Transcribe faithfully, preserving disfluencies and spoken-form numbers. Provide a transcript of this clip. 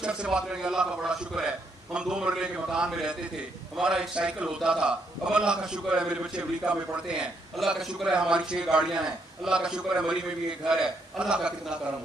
से बात करेंगे, अल्लाह का बड़ा शुक्र है, हम दो मरले के मकान में रहते थे, हमारा एक साइकिल होता था, अब अल्लाह का शुक्र है मेरे बच्चे अमेरिका में पढ़ते हैं, अल्लाह का शुक्र है हमारी छह गाड़ियां हैं, अल्लाह का शुक्र है मरी में भी एक घर है, अल्लाह का कितना करम।